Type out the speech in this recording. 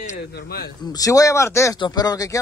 Normal. Sí voy a llevar de estos, pero lo que quiero.